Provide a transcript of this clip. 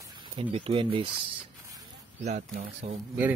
In between this lot, no. So very